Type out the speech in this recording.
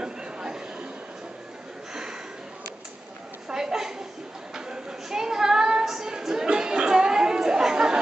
Geen haast, ik doe de tijd.